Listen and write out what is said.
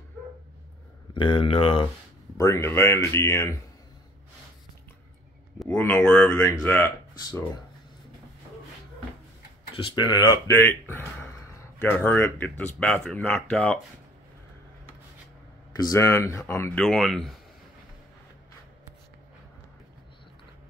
Then bring the vanity in. We'll know where everything's at. So just been an update. Gotta hurry up and get this bathroom knocked out, because then I'm doing